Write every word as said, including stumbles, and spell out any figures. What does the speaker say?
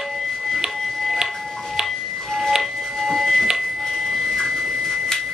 (no speech)